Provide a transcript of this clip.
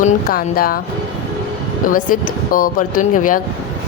कांदा व्यवस्थित परतून घेऊया.